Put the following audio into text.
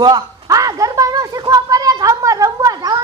હા, ગરબા નો શીખવા પડે, ગામમાં રમવા જવાનું.